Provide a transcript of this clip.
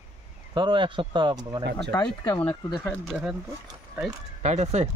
ধরো এক সপ্তাহ মানে। টাইট কেমন একটু দেখান তো। টাইট টাইট আছে।